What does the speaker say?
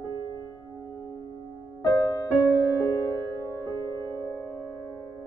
(no speech)